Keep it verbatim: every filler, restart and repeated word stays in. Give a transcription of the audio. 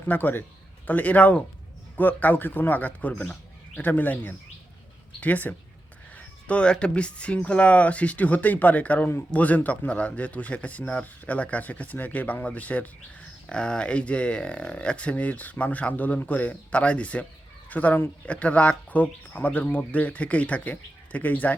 না করে, তাহলে এরাও কাউকে কোনো আঘাত করবে না, এটা মিলাই নিয়েন, ঠিক আছে? তো একটা বিশৃঙ্খলা সৃষ্টি হতেই পারে, কারণ বোঝেন তো আপনারা, যেহেতু শেখ হাসিনার এলাকা, শেখ হাসিনাকে বাংলাদেশের এই যে এক শ্রেণীর মানুষ আন্দোলন করে তারাই দিছে, সুতরাং একটা রাগ ক্ষোভ আমাদের মধ্যে থেকেই থাকে, থেকেই যায়।